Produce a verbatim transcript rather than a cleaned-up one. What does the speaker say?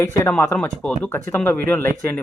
Like చేయడం మాత్రం మర్చిపోవద్దు. ఖచ్చితంగా వీడియోని లైక్ చేయండి.